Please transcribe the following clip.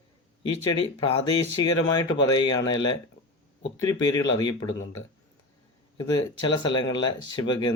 ഈ ചെടി പ്രാദേശികരമായിട്ട് പറയുകയാണെങ്കിൽ ഒത്തിരി പേരുകൾ അറിയപ്പെടുന്നുണ്ട്. ഇത് ചില സ്ഥലങ്ങളിലെ ശിവഗന്ധി.